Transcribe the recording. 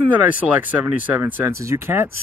That I select 77 cents is you can't